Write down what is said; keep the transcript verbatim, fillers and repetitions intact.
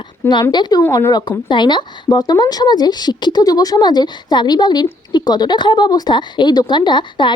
নামটা একটু অন্যরকম, তাই না? বর্তমান সমাজে শিক্ষিত যুব সমাজের চাকরি বাকরির ঠিক কতটা খারাপ অবস্থা, এই দোকানটা তার।